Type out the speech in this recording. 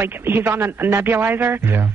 Like he's on a nebulizer. Yeah.